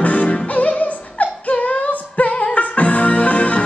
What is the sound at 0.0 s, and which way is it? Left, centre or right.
Music, left.